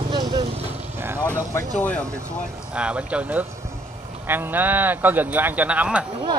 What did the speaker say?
Gừng gừng. Nó giống bánh trôi ở miền xuôi. À, bánh trôi nước. Ăn nó có gừng vô ăn cho nó ấm à. Đúng rồi.